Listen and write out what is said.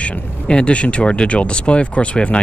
In addition to our digital display, of course, we have nice